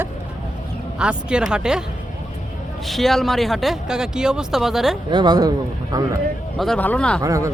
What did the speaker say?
আজকের হাটে শিয়ালমারি হাটে। কাকা, কি অবস্থা বাজারে? বাজার ভালো না?